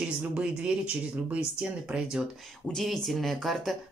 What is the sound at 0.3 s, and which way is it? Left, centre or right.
Speech, centre.